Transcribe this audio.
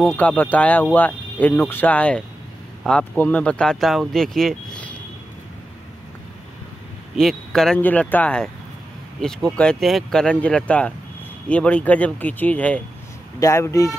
का बताया हुआ ये नुस्खा है, आपको मैं बताता हूँ। देखिए, ये करंजलता है, इसको कहते हैं करंजलता। ये बड़ी गजब की चीज़ है। डायबिटीज़।